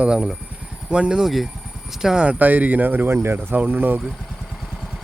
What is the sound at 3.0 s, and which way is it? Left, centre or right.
Speech, right.